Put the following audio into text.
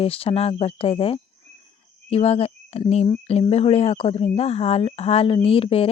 ಎಷ್ಟು ಚೆನ್ನಾಗಿ ಬರ್ತಾಯಿದೆ. ಇವಾಗ ಲಿಂಬೆ ಹುಳಿ ಹಾಕೋದ್ರಿಂದ ಹಾಲು ನೀರು ಬೇರೆ.